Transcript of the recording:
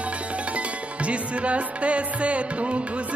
जिस रास्ते से तू।